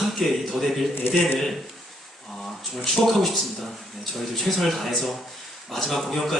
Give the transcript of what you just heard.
함께 이 더데빌 에덴을 정말 추억하고 싶습니다. 네, 저희들 최선을 다해서 마지막 공연까지.